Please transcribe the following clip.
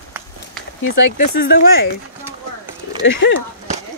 He's like, this is the way. Don't worry.